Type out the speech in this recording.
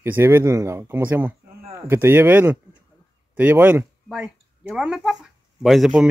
Que se lleve el, ¿cómo se llama? Que te lleve él. Te lleva él. Vaya, llévame, papá. Váyanse por mi.